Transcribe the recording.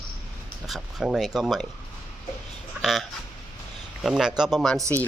นะครับ ข้างในก็ใหม่ อ่ะ น้ำหนักก็ประมาณ 4